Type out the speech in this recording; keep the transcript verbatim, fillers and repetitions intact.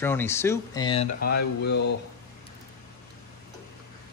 Minestrone soup, and I will.